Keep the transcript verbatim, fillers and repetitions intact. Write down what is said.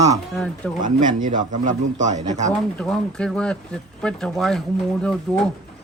เออเจ้า ฝันแม่นยี่ดอกสำหรับลุงต่อยนะครับ เจ้าของเจ้าของคิดว่าจะไปถวายหมูเดี๋ยวดู